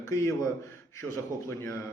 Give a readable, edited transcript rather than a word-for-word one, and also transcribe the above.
Києва, що захоплення.